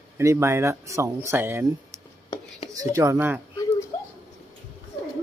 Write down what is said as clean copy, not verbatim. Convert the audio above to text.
อันนี้ใบละ200,000สุดยอดมาก